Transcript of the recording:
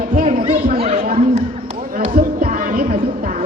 แค่ก็คือพ่อแหลม ซุปตาเนี่ยค่ะซุปตา